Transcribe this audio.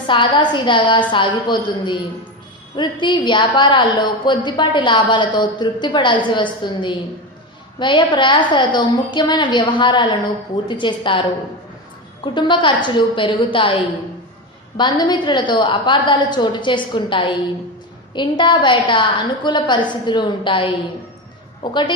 సాదాసీదాగా సాగిపోతుంది. వృత్తి వ్యాపారాల్లో కొద్దిపాటి లాభాలతో తృప్తి పడాల్సి వస్తుంది. వ్యయ ప్రయాసాలతో ముఖ్యమైన వ్యవహారాలను పూర్తి చేస్తారు. కుటుంబ ఖర్చులు పెరుగుతాయి. బంధుమిత్రులతో అపార్థాలు చోటు చేసుకుంటాయి. ఇంటా బయట అనుకూల పరిస్థితులు ఉంటాయి. ఒకటి.